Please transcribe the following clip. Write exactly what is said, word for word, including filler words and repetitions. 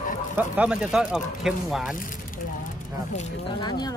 ซอสมันจะซอสออกเค็มหวาน ครับ ร้านเนี้ย